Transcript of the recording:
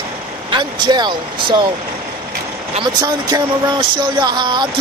I'm gelled. So I'm gonna turn the camera around, show y'all how I do.